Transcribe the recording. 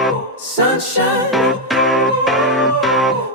Sunshine.